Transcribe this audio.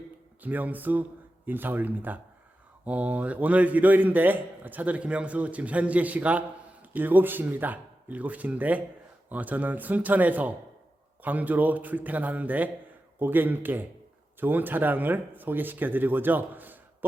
김영수 인사 올립니다. 오늘 일요일인데 차돌이 김영수 지금 현재 시각 7시입니다. 7시인데 저는 순천에서 광주로 출퇴근하는데 고객님께 좋은 차량을 소개시켜 드리고자.